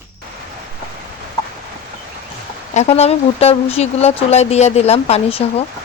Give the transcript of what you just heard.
এখন আমি ভুট্টার ভুসিগুলো চুলায় দিয়ে দিলাম পানি সহ।